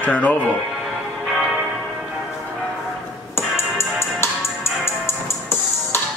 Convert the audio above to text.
Turn over.